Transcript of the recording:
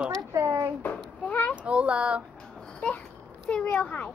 Birthday. Say hi. Hola. Say real hi.